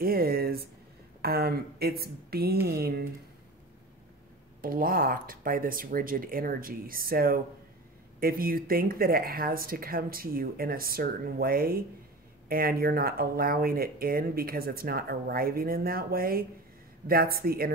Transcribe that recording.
Is it's being blocked by this rigid energy. So if you think that it has to come to you in a certain way and you're not allowing it in because it's not arriving in that way, that's the